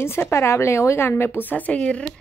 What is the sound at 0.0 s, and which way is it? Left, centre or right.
Speech, left.